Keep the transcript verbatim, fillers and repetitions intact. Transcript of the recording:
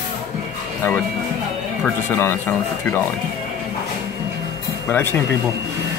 I would purchase it on its own for two dollars. But I've seen people.